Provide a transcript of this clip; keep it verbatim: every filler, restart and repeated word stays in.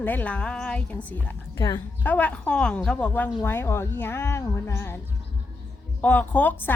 หลายๆจังซี่ล่ะ ค่ะ เขาว่าห้องเขาบอกว่าหวยออกอีหยังเพิ่นว่า ออกหก